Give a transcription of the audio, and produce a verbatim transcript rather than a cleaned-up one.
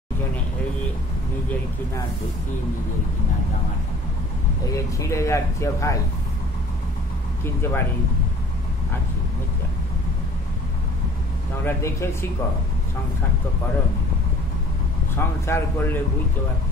জন্য এই যে নিজের কিনা ধুতি, নিজের কিনা জামাটা, এই যে ছিঁড়ে যাচ্ছে ভাই, কিনতে পারি আছি, বুঝতে তোমরা দেখে শিখো, সংসার তো করো, সংসার করলে বুঝতে পারবে।